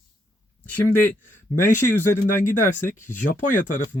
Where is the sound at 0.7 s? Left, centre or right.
Centre.